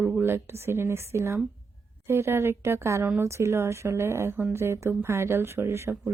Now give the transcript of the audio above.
ফুলগুলো একটু ছিঁড়ে নিচ্ছিলাম। সেটার একটা কারণও ছিল আসলে, এখন যেহেতু ভাইরাল সরিষা ফুল।